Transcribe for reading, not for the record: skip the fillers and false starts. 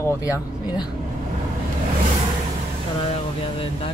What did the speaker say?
Agobia, mira. Cara de agobiado del.